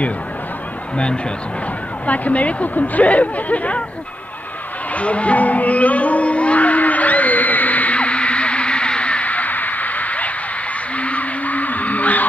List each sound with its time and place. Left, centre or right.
0.9 s speech: left
2.0 s speech: left
4.9 s music: left
11.0 s a sound: left